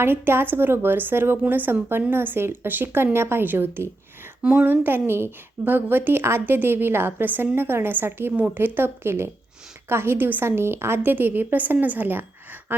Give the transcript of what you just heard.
आणि त्याचबरोबर सर्व गुण संपन्न असेल अशी कन्या पाहिजे होती. म्हणून त्यांनी भगवती आद्यदेवीला प्रसन्न करण्यासाठी मोठे तप केले. काही दिवसांनी आद्यदेवी प्रसन्न झाल्या.